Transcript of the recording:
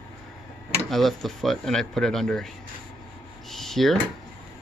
I lift the foot and I put it under here.